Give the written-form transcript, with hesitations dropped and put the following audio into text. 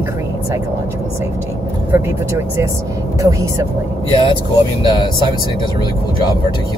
Create psychological safety for people to exist cohesively. Yeah, that's cool. I mean, Simon Sinek does a really cool job of articulating.